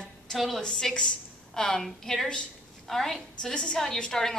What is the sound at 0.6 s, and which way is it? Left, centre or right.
A woman's voice, centre.